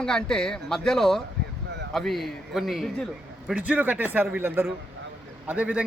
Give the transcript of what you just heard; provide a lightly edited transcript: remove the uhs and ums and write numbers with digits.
అంటే మధ్యలో అవి కొన్ని బ్రిడ్జిలు కట్టేశారు వీళ్ళందరూ. అదేవిధంగా.